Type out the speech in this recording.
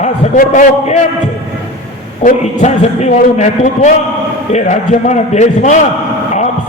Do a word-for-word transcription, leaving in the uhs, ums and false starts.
આ સગવડતાઓ કેમ છે? કોઈ ઈચ્છા શક્તિવાળું નેતૃત્વ એ રાજ્યમાં અને દેશમાં આપ.